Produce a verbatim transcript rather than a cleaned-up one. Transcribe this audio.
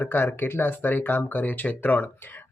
સરકાર કેટલા સ્તરે કામ કરે છે? ત્રણ.